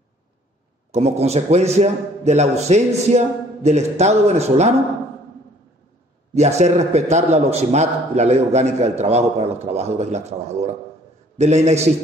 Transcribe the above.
Como consecuencia de la ausencia del Estado venezolano de hacer respetar la LOPCYMAT y la Ley Orgánica del Trabajo para los trabajadores y las trabajadoras, de la inexistencia.